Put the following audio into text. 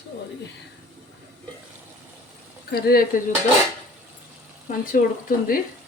Sorry, curry అయితే చూద్దాం, మంచిగా ఉడుకుతుంది.